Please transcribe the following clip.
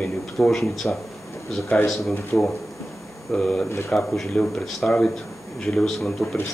Obtožnica. Zakaj sem vam to nekako želel predstaviti? Želel sem vam to predstaviti.